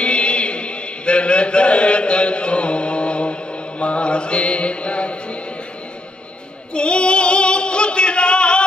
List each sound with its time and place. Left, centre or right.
0.0 s chant: left
3.8 s mantra: left
6.7 s female singing: left